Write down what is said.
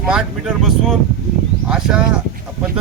Smart meter बसवून अशा पद्धती.